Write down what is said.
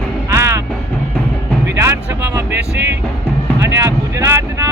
આ વિધાનસભામાં બેસી અને આ ગુજરાતના.